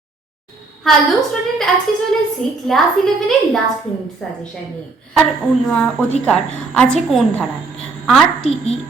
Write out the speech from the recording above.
Hello student, আজকে চলে এসেছি ক্লাস 11-এর last minute suggestion নিয়ে। আর অধিকার আছে কোন ধারায়? RTE।